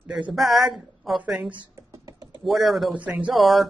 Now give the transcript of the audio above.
There's a bag of things, whatever those things are.